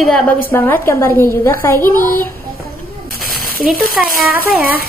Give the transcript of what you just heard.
Juga bagus banget gambarnya juga kayak gini. Ini tuh kayak apa ya?